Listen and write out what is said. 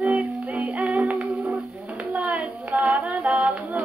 6 p.m. Lights light and I.